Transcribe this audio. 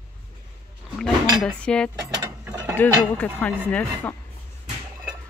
La grande assiette, 2,99 €.